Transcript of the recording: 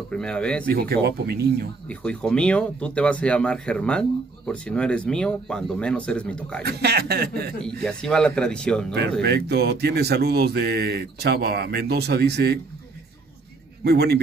Primera vez. Dijo, qué guapo mi niño. Dijo, hijo mío, tú te vas a llamar Germán, por si no eres mío, cuando menos eres mi tocayo. Y así va la tradición, ¿no? Perfecto. Tiene saludos de Chava Mendoza, dice, muy buen invitado.